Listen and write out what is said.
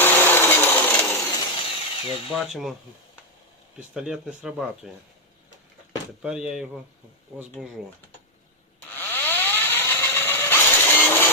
Як бачимо, пістолет не срабатує. Тепер я його возбужу.